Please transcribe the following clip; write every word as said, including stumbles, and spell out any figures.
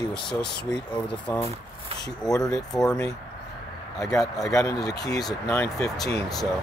Was so sweet over the phone. She ordered it for me. I got I got into the Keys at nine fifteen, so.